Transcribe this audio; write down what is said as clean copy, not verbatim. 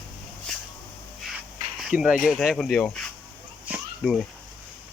กินอะไรเยอะแท้คนเดียว ดูดิ